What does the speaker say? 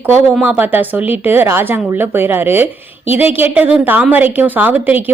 கோபமா பார்த்தா சொல்லிட்டு ராஜாங்க உள்ள போயிறாரு. இதை கேட்டதும் தாமரைக்கும் சாவித்திரிக்கும்.